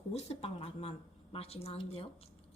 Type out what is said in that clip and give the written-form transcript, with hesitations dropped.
고스빵 맛이 나는데요.